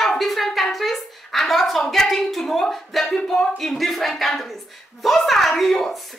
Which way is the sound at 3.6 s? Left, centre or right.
Centre.